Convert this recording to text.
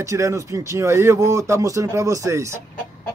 Tirando os pintinhos aí, eu vou estar mostrando pra vocês.